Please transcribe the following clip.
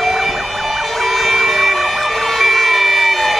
(no speech)